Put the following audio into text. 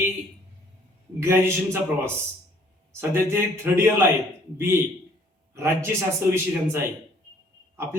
ग्रॅज्युएशनचा प्रवास. सध्या ते थर्ड इयरला आहेत, BA राज्यशास्त्र विषय त्यांचा आहे. आपल्या.